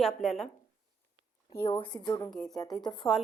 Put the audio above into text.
आपल्याला व्यवस्थित जोडून घ्यायचं. आता इथं फॉल.